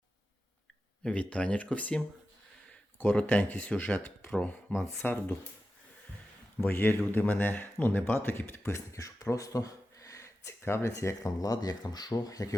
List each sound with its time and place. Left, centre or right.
1.0 s speech: centre
3.0 s speech: centre
6.6 s speech: left